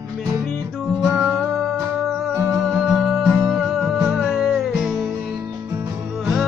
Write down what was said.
मेरी दुआ।